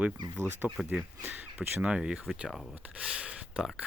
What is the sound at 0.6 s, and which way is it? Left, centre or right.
Speech, right.